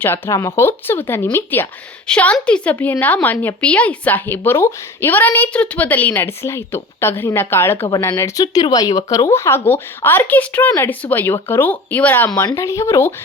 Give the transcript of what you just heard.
ಜಾತ್ರಾ ಮಹೋತ್ಸವದ ನಿಮಿತ್ತ ಶಾಂತಿ ಸಭೆಯನ್ನ ಮಾನ್ಯ ಪಿಐ ಸಾಹೇಬರು ಇವರ ನೇತೃತ್ವದಲ್ಲಿ ನಡೆಸಲಾಯಿತು. ಟಗರಿನ ಕಾಳಗವನ್ನು ನಡೆಸುತ್ತಿರುವ ಯುವಕರು ಹಾಗೂ ಆರ್ಕೆಸ್ಟ್ರಾ ನಡೆಸುವ ಯುವಕರು ಇವರ ಮಂಡಳಿಯವರು.